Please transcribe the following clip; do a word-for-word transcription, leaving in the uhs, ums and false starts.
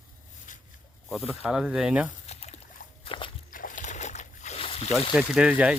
কতটা খাল আছে জানি না, জল ছিটে ছিটে যায়।